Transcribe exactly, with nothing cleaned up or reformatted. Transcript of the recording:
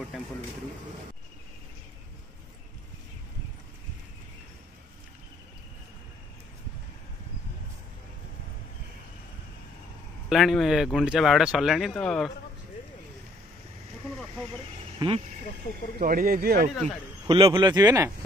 Temple ଭିତରକୁ। ସରିଲାଣି, ଗୁଣ୍ଡିଚା ବାହୁଡ଼ା ସରିଲାଣି ତ। ହୁଁ, ଚଢ଼ି ଯାଇଥିବେ ଆଉ ଫୁଲ ଫୁଲ ଥିବେ ନା।